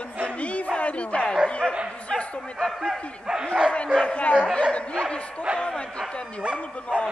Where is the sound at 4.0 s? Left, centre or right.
Left.